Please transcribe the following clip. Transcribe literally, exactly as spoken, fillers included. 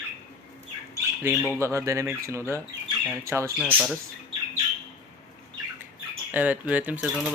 Rainbow'larla denemek için o da yani çalışma yaparız. Evet, üretim sezonu.